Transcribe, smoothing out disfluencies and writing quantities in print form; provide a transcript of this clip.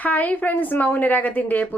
Hi friends, മൗനരാഗത്തിന്റെ.